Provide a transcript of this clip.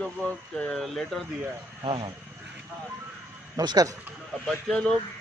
को लेटर दिया है। हाँ, नमस्कार। अब बच्चे लोग।